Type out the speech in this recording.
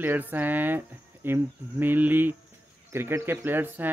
Players हैं, mainly cricket के players हैं।